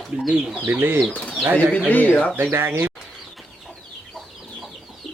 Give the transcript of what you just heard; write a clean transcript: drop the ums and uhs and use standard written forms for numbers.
บิลลี่ บิลลี่ สีบิลลี่เหรอ แดงๆนี้